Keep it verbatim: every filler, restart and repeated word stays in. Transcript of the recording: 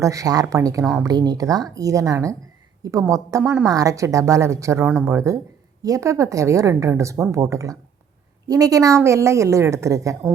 Share பண்ணிக்கணும் அப்படின்ட்டு தான் இதை நான் இப்போ மொத்தமாக நம்ம அரைச்சி டப்பாவில் வச்சிட்றோன்னும் பொழுது எப்போ எப்போ தேவையோ ரெண்டு ரெண்டு ஸ்பூன் போட்டுக்கலாம். இன்றைக்கி நான் வெள்ளை எள்ளு எடுத்திருக்கேன்.